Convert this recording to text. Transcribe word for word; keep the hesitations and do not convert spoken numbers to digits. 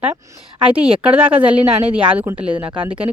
అయితే ఎక్కడ దాకా జల్లినా అనేది యాదుకుంటలేదు నాకు, అందుకని.